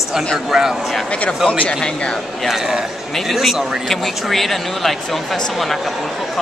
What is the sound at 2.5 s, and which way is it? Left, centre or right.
A man's voice, centre.